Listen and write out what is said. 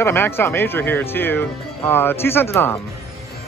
Got a maxed out major here too. 2 cent denom.